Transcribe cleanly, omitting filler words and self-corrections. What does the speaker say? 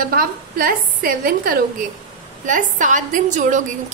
जब आप +7 करोगे, +7 दिन जोड़ोगे,